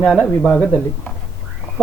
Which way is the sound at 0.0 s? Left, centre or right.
Centre.